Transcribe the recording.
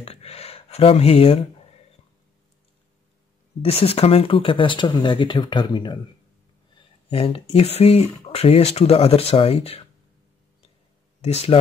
From here, this is coming to capacitor negative terminal, and if we trace to the other side, this